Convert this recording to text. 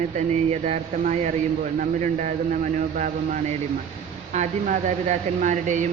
തന്നെ യഥാർത്ഥമായി അറിയുമ്പോൾ നമ്മിലുണ്ടാകുന്ന മനോഭാവമാണ് എളിമ. ആദ്യ മാതാപിതാക്കന്മാരുടെയും.